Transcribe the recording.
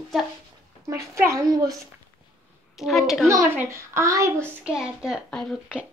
That my friend was Had to go. Not my friend. I was scared that I would get.